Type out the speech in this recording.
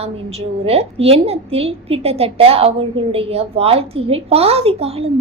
என்ற ஒரு எண்ணத்தில் கிட்டத்தட்ட அவர்களுடைய வாழ்க்கையில் பாதி காலம்.